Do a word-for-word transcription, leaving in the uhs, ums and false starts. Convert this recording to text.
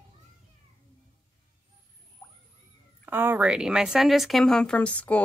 Alrighty, my son just came home from school.